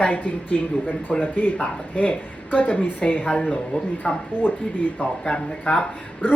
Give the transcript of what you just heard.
จริง ๆ อยู่กันคนละที่ต่างประเทศ ก็จะมี say hello มีคำพูดที่ดีต่อกันนะครับ